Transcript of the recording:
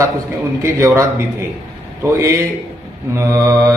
साथ उसमें उनके जेवरात भी थे। तो ये।